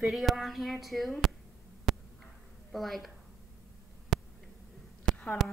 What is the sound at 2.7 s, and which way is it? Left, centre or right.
Speech, centre.